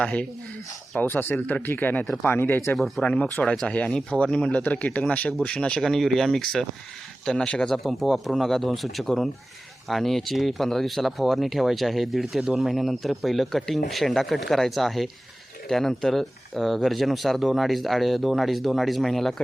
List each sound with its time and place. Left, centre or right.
0.0 s speech: centre
0.9 s speech: left
2.7 s speech: centre
3.0 s speech: centre
5.8 s speech: centre
7.9 s speech: centre